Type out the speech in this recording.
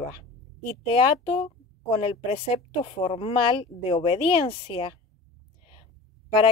Y te ato con el precepto formal de obediencia, para